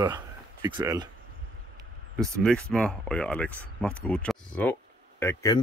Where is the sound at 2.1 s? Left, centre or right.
Centre.